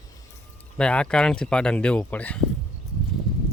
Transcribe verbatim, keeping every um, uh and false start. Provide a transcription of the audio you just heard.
ભાઈ, આ કારણથી પાડાને દેવું પડે.